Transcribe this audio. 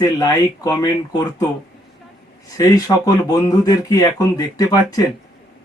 Like comment করত, সেই সকল বন্ধুদের কি এখন দেখতে পাচ্ছেন?